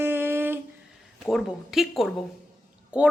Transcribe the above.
করব, ঠিক করব।